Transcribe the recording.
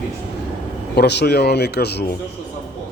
Про що я вам і кажу. Все, що завгодно.